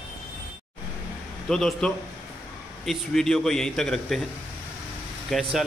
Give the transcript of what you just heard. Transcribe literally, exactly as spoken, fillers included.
तो दोस्तों इस वीडियो को यहीं तक रखते हैं। कैसा।